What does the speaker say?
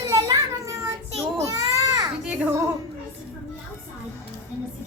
เลล่าทำไมมันติดเนี่ย พี่จีดู From the outside and the